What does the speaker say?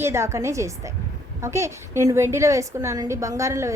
దాకానే చేస్తాయి. ఓకే, నేను వెండిలో వేసుకున్నానండి, బంగారంలో.